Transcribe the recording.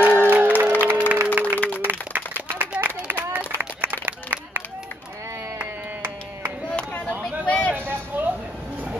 Happy birthday, Josh! Yay! Make wish.